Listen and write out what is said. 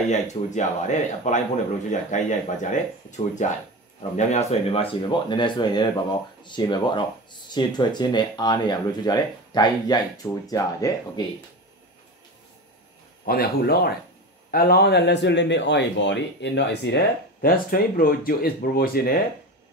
ရိုက်ချိုးကြပါတယ်တဲ့။ Apply force နဲ့ဘယ်လိုချိုးကြတိုက်ရိုက်ပါကြတယ်အချိုးကြတယ်။အဲ့တော့များများဆွဲရင်များများရှည်မယ်ပေါ့။နည်းနည်းဆွဲရင်နည်းနည်းပါပေါ့ရှည်မယ်ပေါ့။အဲ့တော့ရှည်ထွက်ခြင်းနဲ့အားနဲ့ရဘယ်လိုချိုးကြလဲတိုက်ရိုက်ချိုးကြတယ်။ Okay ကောင်းတယ်။ Hooke's law တဲ့ Along the elastic limit of a body in the accident, the strain produced is proportional.